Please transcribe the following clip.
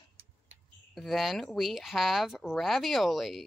Then we have ravioli.